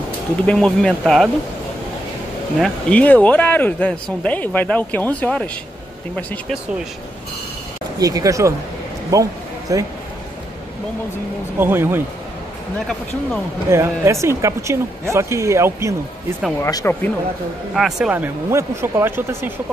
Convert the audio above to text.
Tudo bem movimentado, né? E o horário, né? São 10, vai dar o quê? 11 horas. Tem bastante pessoas. E aí, que cachorro? Bom? Sei? Bom, bonzinho, bonzinho. Ou ruim, ruim? Não é cappuccino, não. É sim, cappuccino. É? Só que é alpino. Isso não, eu acho que é alpino. Ah, sei lá mesmo. Um é com chocolate, outro é sem chocolate.